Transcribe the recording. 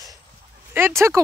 It took a